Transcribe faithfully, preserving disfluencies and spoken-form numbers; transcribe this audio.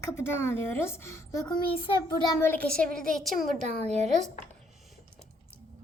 Kapıdan alıyoruz. Lokumu ise buradan böyle geçebildiği için buradan alıyoruz.